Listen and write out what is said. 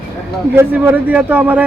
গেছি পরে দিয়া তো আমার।